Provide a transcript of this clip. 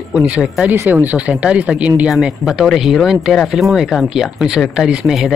1941 से 1947 तक इंडिया में बतौर हीरोइन 13 फिल्मों में काम किया। 1941 में।